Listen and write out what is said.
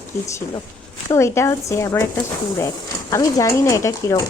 কী ছিল। তো এটা হচ্ছে আমার একটা শু র্যাক। আমি জানি না এটা কীরকম।